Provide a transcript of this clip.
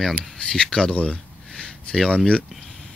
Merde, si je cadre, ça ira mieux.